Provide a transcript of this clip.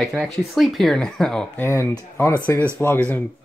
I can actually sleep here now. And honestly, this vlog is